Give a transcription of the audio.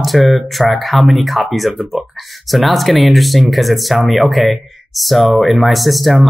To track how many copies of the book. So now it's getting interesting because it's telling me, okay, so in my system,